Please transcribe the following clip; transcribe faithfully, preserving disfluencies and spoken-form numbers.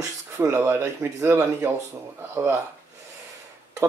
Gefühl dabei, dass ich mir die selber nicht aussuche. Aber